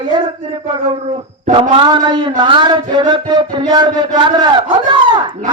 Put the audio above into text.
ಏನಂತೀರಿಪ್ಪ ಗೌಡ್ರು? ತಮಾನ ಈ ನಾಡ ಜಗತ್ತೇ ತಿರುಗಾಡ್ಬೇಕಾದ್ರ. ಹೌದಾ?